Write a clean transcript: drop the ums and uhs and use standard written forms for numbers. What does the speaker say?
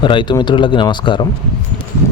రైతు మిత్రులకి నమస్కారం.